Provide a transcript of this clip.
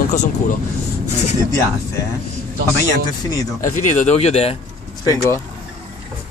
Non cosa un culo. Ti piace, eh? Vabbè, niente, è finito. È finito, devo chiudere? Spengo?